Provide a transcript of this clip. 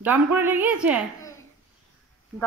দাম করে লেগেছে।